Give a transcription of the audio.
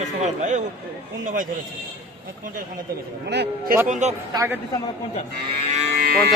সকালবেলা এই পূর্ণ ভাই ধরেছে, 50 ভাঙাতে গেছে, মানে শেষ পর্যন্ত টার্গেট দিচ্ছে আমরা 50। 50।